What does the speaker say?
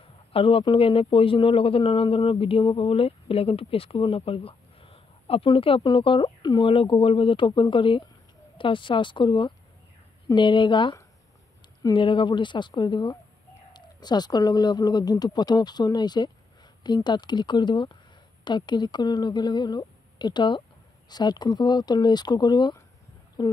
আৰু আপোনালোকে এনে প্ৰয়োজনৰ লগতে নানান ধৰণৰ ভিডিঅ' পাবলৈ বেল আইকনটো প্ৰেছ কৰিব নাপাহৰিব। আপোনালোকে আপোনালোকৰ মোবাইলৰ গুগল ব্ৰাউজাৰটো অ'পেন কৰি তাত চাৰ্চ কৰিব নেৰেগা, নেৰেগা বুলি চাৰ্চ কৰি দিব। চাৰ্চ কৰাৰ লগে লগে আপোনালোকৰ যোনটো প্ৰথম অপশ্যন আহিছে লিংক, তাত ক্লিক কৰি দিব। তাত ক্লিক কৰাৰ লগে লগে অলপ এটা ছাইট খোল খাব, তললৈ স্ক্ৰল কৰিব।